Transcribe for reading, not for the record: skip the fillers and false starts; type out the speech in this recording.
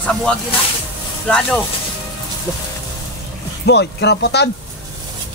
Sa buwag yun na. Plano. Boy, karapatan.